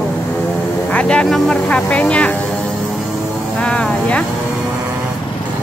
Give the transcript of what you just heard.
Ada nomor HP-nya. Nah, ya.